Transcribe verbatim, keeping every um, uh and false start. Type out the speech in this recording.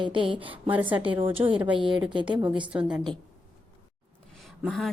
అయితే మరుసటి రోజు ఇరవై ఏడుకైతే ముగిస్తుందండి. మహా.